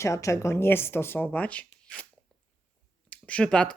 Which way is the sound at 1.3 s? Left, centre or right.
Left.